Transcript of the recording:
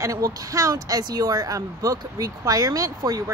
And it will count as your book requirement for your